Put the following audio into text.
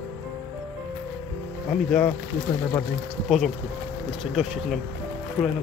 A Midea jest jak najbardziej w porządku. Jeszcze goście nam hulajnogę.